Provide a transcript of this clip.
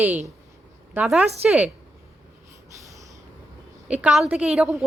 দাদা আসছে? এই কাল থেকে এইরকম।